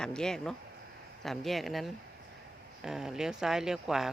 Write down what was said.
ามแยกเนาะ สามแยกอันนั้น เลี้ยวซ้ายเลี้ยวขวา